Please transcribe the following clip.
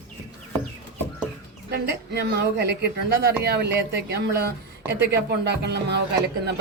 രണ്ട് ഞാൻ മാവ് കലക്കിയിട്ടുണ്ട്. അതറിയാവില്ലേ, നമ്മൾ ഏത്തയ്ക്കപ്പം ഉണ്ടാക്കാനുള്ള മാവ് കലക്കുന്ന.